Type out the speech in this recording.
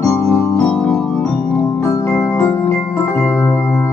(no speech)